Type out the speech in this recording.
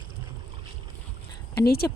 อันนี้จะ